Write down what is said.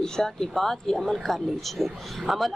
इशा के बाद ये अमल कर लीजिए। अमल।